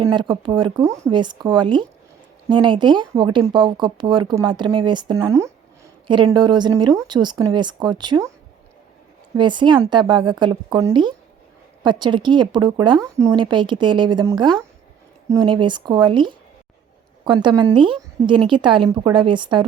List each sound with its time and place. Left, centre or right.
0.0 s speech: centre
9.4 s speech: centre